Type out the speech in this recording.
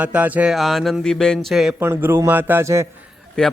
માતા છે, આ આનંદીબેન છે, એ પણ ગૃહમાતા છે. ત્યાં.